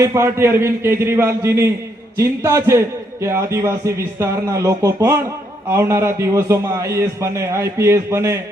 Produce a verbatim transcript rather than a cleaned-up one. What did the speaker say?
Party Arvind કેજરીવાલજીની ચિંતા છે કે આદિવાસી વિસ્તારના લોકો પણ આવનારા દિવસોમાં આઈએએસ બને, આઈપીએસ બને.